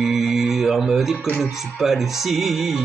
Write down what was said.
On me dit que je ne suis pas lucide.